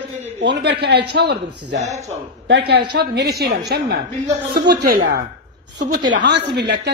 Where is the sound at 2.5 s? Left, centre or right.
Right.